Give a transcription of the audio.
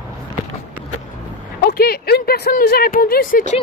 Ok, une personne nous a répondu, c'est une